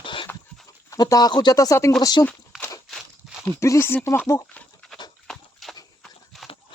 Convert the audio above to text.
Natakot yata sa ating orasyon. Ang bilis niya tumakbo.